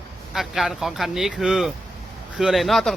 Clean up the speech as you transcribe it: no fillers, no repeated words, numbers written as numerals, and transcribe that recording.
อาการของคันนี้คืออะไรเนอกต้อง